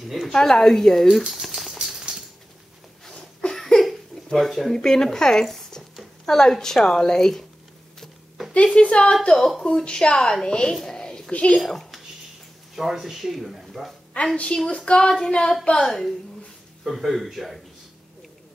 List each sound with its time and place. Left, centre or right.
0.0 s speech: centre
0.3 s a woman's voice: centre
1.2 s patter: centre
3.1 s a sound: centre
6.2 s a woman's voice: centre
8.7 s a woman's voice: left
9.3 s a woman's voice: centre
10.8 s a sound: centre
11.3 s a woman's voice: left
11.6 s speech: centre
12.7 s speech: centre
14.3 s a woman's voice: left
15.8 s speech: centre